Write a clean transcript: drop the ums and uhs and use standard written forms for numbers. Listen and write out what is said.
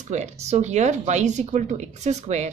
Square. So here y is equal to x square.